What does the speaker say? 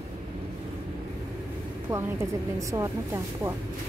พวกนี้ก็จะเป็นซอสนะจ๊ะ พวก